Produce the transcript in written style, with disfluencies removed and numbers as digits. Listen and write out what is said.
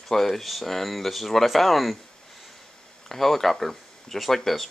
Place, and this is what I found. A helicopter, just like this.